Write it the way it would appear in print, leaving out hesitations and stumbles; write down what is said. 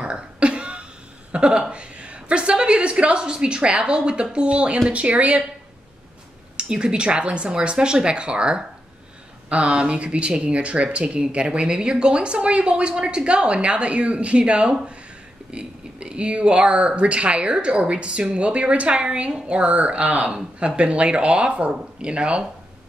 For some of you, this could also just be travel with the Fool and the Chariot. You could be traveling somewhere, especially by car. You could be taking a trip, taking a getaway. Maybe you're going somewhere you've always wanted to go. And now that you are retired or soon will be retiring or have been laid off or, you know,